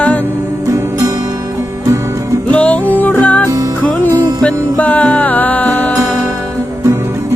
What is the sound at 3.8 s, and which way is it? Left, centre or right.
Music, left.